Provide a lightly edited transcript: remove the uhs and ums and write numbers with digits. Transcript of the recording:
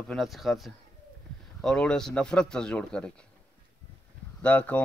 پن آ تخا تہ، اور اوڑے اسہ نفرت اس جوڑ کرے کہ دا قوم۔